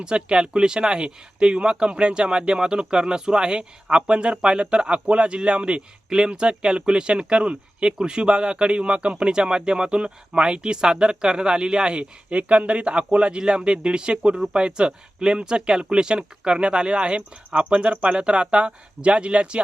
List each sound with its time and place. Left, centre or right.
0.0 s speech: right